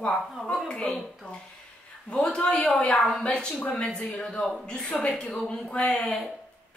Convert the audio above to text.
Qua. No, proprio brutto. Voto io un bel 5,5 glielo do, giusto perché comunque.